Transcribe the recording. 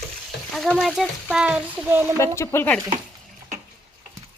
अगं, माझ्याच पायावर गेलं. बघ, चप्पल काढते.